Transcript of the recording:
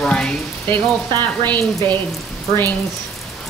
Rain. Big old fat rain big brings.